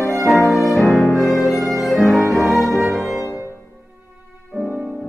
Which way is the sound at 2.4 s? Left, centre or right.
Right.